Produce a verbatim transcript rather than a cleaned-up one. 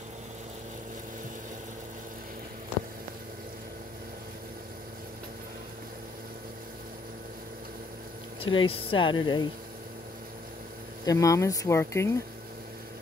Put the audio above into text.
Today's Saturday. Their mom is working.